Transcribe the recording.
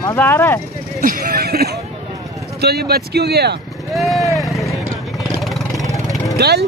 मजा आ रहा है। तो ये बच क्यों गया कल?